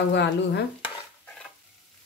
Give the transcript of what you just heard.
हुआ आलू है।